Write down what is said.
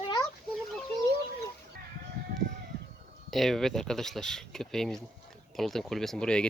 Evet arkadaşlar, köpeğimizin Polat'ın kulübesini buraya.